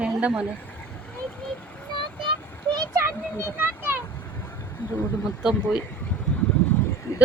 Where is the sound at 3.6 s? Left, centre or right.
Right.